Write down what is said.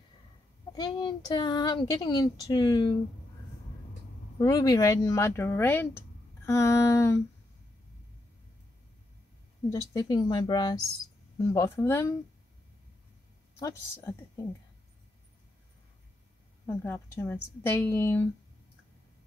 And I'm getting into Ruby Red and Madder Red. I'm just dipping my brush in both of them. Oops, I think I grabbed too much. They